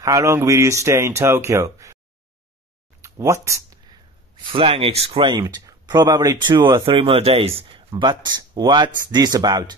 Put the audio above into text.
How long will you stay in Tokyo? What? Slang exclaimed. Probably 2 or 3 more days. But what's this about?